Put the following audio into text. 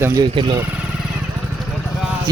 તમે જોઈ કેટલો.